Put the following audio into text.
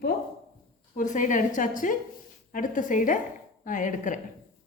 இப்போது ஒரு சைடு அடித்தாச்சு, அடுத்த சைடை நான் எடுக்கிறேன்.